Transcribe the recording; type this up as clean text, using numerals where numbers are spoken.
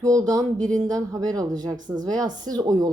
Yoldan birinden haber alacaksınız veya siz o yola